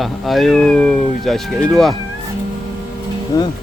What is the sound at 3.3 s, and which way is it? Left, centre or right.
Cattle, centre.